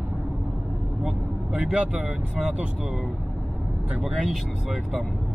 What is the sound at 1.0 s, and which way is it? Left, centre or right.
Speech, centre.